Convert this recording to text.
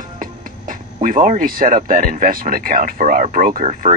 We've already set up that investment account for our broker for.